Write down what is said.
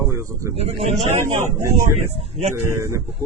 Його затримати. Виконання обов'язків. Які? Непокору.